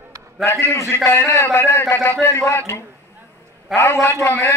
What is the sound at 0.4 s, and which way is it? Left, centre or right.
A man's voice, left.